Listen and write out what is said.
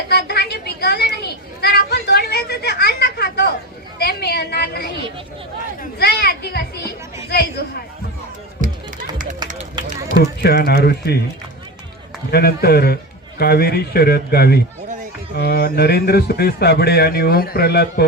शेतात धान्य पिकवलं नाही तर आपण दोन वेळेचं जे अन्न खातो ते मिळणार नाही. जय आदिवासी, जय जोहार. खूप छान आरुषी. यानंतर कावेरी शरद गावी, नरेंद्र सुरेश साबळे आणि ओम प्रल्हाद.